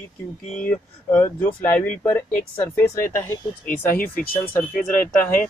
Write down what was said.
क्योंकि जो फ्लाईव्हील पर एक सरफेस रहता है कुछ ऐसा ही फ्रिक्शन सरफेस रहता है।